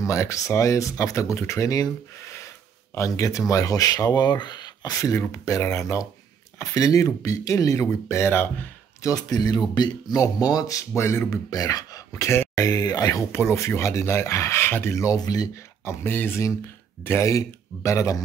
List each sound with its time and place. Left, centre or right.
0.0 s speech: left
5.3 s speech: left
9.0 s speech: left
11.0 s speech: left
11.5 s speech: left
12.5 s speech: left
13.3 s speech: left
15.0 s speech: left
15.8 s speech: left